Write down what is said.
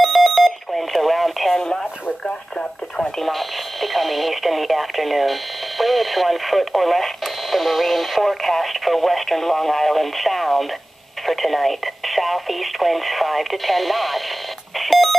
Northeast winds around 10 knots with gusts up to 20 knots, becoming east in the afternoon. Waves 1 foot or less. The marine forecast for western Long Island Sound. For tonight, southeast winds 5 to 10 knots. Seas